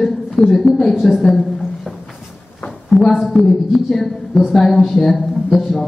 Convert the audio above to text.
Którzy tutaj przez ten właz, który widzicie, dostają się do środka.